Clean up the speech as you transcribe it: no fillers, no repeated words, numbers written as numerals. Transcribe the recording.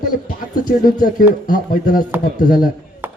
5 चेंडूंचा खेळ हा मैदानात समाप्त झाला.